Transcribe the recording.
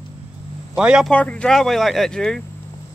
Why y'all parking the driveway like that, Jude?